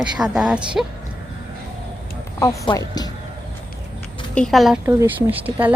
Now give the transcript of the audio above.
সাদা আছে, off white. এই কালারটাও বেশ মিষ্টি কালার।